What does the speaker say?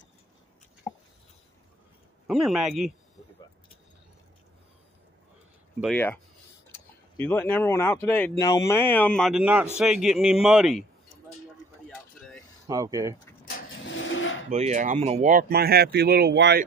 Come here, Maggie. But yeah. You letting everyone out today? No, ma'am. I did not say get me muddy. I'm letting everybody out today. Okay. But yeah, I'm going to walk my happy little white